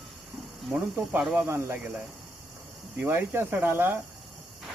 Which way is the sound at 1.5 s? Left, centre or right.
Right.